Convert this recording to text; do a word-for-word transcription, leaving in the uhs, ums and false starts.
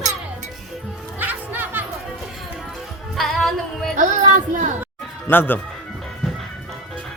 নাচ দাও।